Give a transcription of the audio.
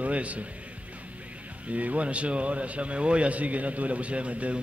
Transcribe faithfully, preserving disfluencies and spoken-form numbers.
Eso. Y bueno, yo ahora ya me voy, así que no tuve la posibilidad de meter un